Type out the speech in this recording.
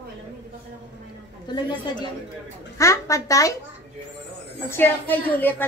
Tulog na sa Julie. Ha? Pad Thai? Mag-share kay Juliet.